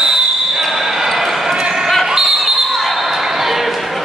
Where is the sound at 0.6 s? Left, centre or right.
Centre.